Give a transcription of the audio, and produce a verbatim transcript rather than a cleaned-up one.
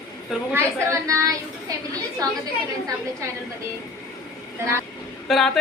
तर बघू हाय शकता. सर्वांना, युट्यूब फॅमिली, स्वागत आहे सगळ्यांचं आपल्या चॅनल मध्ये. तर तर आता.